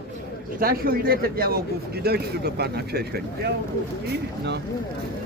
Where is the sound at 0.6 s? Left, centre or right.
Right.